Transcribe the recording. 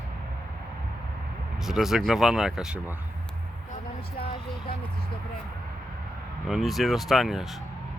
Zrezygnowana jakaś chyba. Ona myślała, że jej damy coś dobrego. No nic nie dostaniesz.